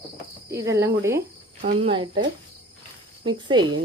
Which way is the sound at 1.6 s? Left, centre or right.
Right.